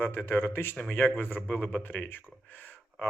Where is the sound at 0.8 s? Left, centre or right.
Left.